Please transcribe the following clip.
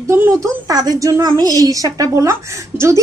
একদম নতুন, তাদের জন্য আমি এই হিসাবটা বললাম। যদি